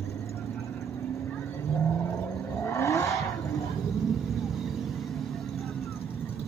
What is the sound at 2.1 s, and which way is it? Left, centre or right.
Vehicle, left.